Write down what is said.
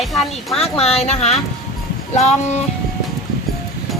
คันอีกมากมายนะคะ ลอง